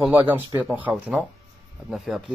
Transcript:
La gamme Spiton خاوتنا عندنا فيها.